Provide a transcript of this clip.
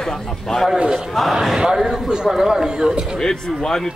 Mari iri kuiswa navanhu. Rate 1.